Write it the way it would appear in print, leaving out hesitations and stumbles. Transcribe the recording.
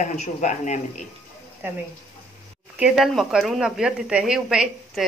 هنشوف بقى هنعمل إيه. تمام كده المكرونه ابيضت اهي وبقت.